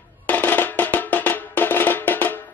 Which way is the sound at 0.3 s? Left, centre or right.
Left.